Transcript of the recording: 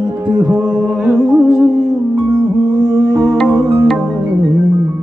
हो।